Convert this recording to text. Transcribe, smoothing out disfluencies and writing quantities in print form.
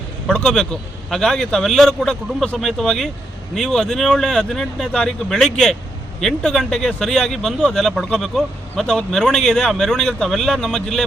ಪಡ್ಕೋಬೇಕು. ಹಾಗಾಗಿ ತಾವೆಲ್ಲರೂ ಕೂಡ ಕುಟುಂಬ ಸಮೇತವಾಗಿ ನೀವು 17ನೇ 18ನೇ ತಾರೀಕು ಬೆಳಿಗ್ಗೆ 8 ಗಂಟೆಗೆ ಸರಿಯಾಗಿ ಬಂದು ಅದೆಲ್ಲ ಪಡ್ಕೋಬೇಕು. ಮತ್ತು ಅವತ್ತು ಮೆರವಣಿಗೆ ಇದೆ. ಆ ಮೆರವಣಿಗೆ ತಾವೆಲ್ಲ ನಮ್ಮ ಜಿಲ್ಲೆ.